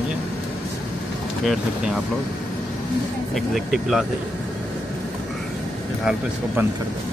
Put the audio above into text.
ये बैठ सकते हैं आप लोग, एग्जीक्यूटिव क्लास है ये। फिलहाल तो इसको बंद कर दो।